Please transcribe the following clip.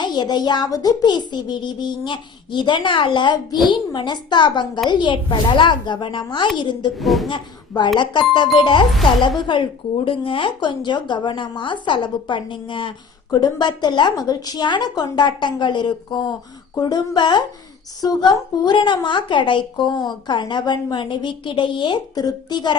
எதையாவது பேசி விடுவீங்க. இதனால வீண் மனஸ்தாபங்கள் ஏற்படலாம். கவனமா இருந்துக்கோங்க. வழக்கத்தை விட செலவுகள் கூடுங்க. கொஞ்சம் கவனமா செலவு பண்ணுங்க. குடும்பத்துல மகிழ்ச்சியான கொண்டாட்டங்கள் இருக்கும். குடும்ப சுகம் பூரணமா கிடைக்கும். கணவன் மனைவிக்கிடையே திருப்திகர.